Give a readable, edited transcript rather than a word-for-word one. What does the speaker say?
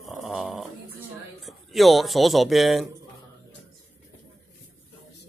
啊，右左手边。